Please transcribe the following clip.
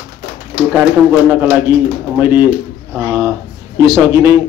यो कार्यक्रम गर्नका लागि मैले यसअघि नै।